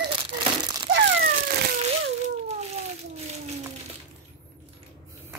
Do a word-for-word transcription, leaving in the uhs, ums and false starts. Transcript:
Wow, wow, wow, wow, wow.